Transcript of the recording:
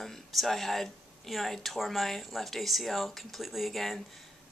So I had, you know, I tore my left ACL completely again.